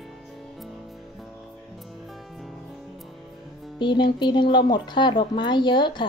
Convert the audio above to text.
ปีหนึ่งปีหนึ่งเราหมดค่าดอกไม้เยอะค่ะ